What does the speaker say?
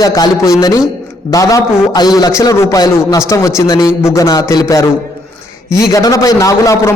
కాలిపోయిందని, దాదాపు 5 లక్షల రూపాయలు నష్టం వచ్చిందని బుగ్గన తెలిపారు. ఈ ఘటనపై నాగులాపురం